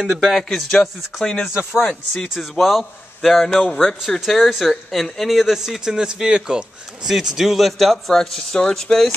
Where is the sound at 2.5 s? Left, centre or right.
Centre.